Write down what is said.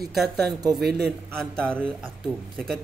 Ikatan kovalen antara atom. Saya kata.